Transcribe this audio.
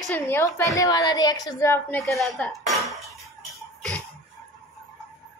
नहीं है, वो पहले वाला रिएक्शन जो आपने करा था।